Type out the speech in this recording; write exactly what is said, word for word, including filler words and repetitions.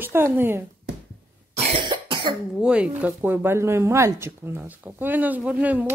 Штаны. Ой, какой больной мальчик у нас. Какой у нас больной мальчик.